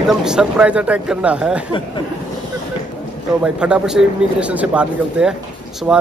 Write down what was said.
एकदम surprise attack करना है। तो भाई फटाफट से इमिग्रेशन से बाहर निकलते हैं, सामान।